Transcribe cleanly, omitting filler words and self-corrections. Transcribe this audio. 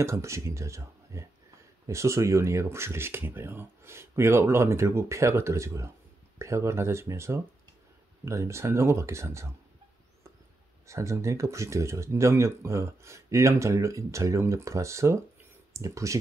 강력한 부식인자죠. 예. 수소 이온이 얘가 부식을 시키니까요. 그럼 얘가 올라가면 결국 pH가 떨어지고요. pH가 낮아지면서 산성으로 바뀌어 산성. 산성되니까 부식되죠. 인장력, 일량 잔류응력 플러스 부식.